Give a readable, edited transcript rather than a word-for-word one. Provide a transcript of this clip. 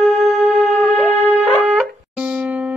(no speech)